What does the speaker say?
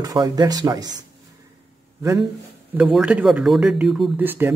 That's nice. When the voltage was loaded due to this damage.